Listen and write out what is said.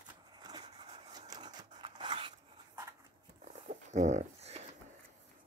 Так.